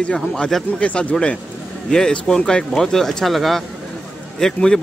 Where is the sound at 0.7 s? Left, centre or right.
Centre.